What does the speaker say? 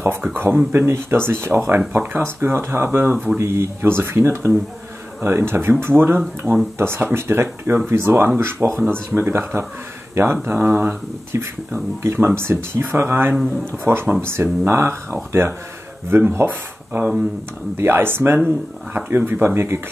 Drauf gekommen bin ich, dass ich auch einen Podcast gehört habe, wo die Josephine drin interviewt wurde. Und das hat mich direkt irgendwie so angesprochen, dass ich mir gedacht habe, ja, da gehe ich mal ein bisschen tiefer rein, forsche mal ein bisschen nach. Auch der Wim Hof, The Iceman, hat irgendwie bei mir